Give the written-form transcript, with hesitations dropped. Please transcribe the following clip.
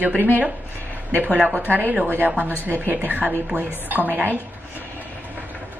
Yo primero, después lo acostaré y luego ya cuando se despierte Javi, pues comerá él.